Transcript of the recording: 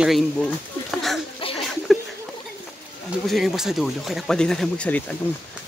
Rainbow. Ano po si Rainbow sa dulo? Kaya pwede na lang magsalita nung.